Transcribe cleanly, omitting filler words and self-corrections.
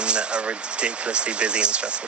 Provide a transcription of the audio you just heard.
A ridiculously busy and stressful.